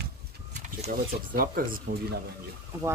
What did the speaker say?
Ciekawe, co w zdrapkach ze Smolina będzie.